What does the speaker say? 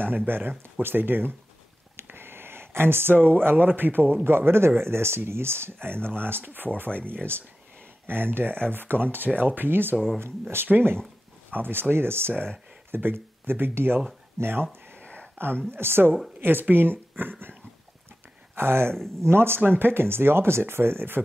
Sounded better, which they do. And so a lot of people got rid of their CDs in the last 4 or 5 years and have gone to LPs or streaming. Obviously, that's the big deal now. So it's been not slim pickings, the opposite for